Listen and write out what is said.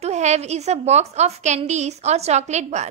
To have is a box of candies or chocolate bar.